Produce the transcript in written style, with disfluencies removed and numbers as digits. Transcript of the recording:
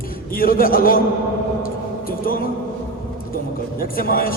Іроде, алло? Ти вдома? Вдома, кажу. Як це маєш?